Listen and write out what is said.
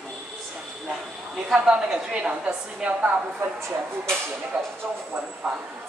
你看到那个越南的寺庙，大部分全部都写那个中文繁体。